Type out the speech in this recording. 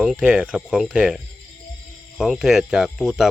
ของแท้ครับ ของแท้ ของแท้จากปู่ตา